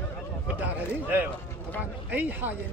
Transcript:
في الدار هذه؟ أيوه. طبعا اي حاجة.